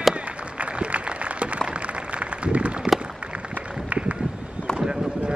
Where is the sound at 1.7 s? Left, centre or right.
Right.